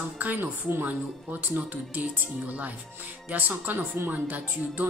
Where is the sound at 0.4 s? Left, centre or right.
Right.